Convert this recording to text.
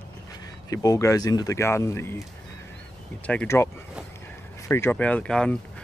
If your ball goes into the garden, that you take a drop, free drop out of the garden.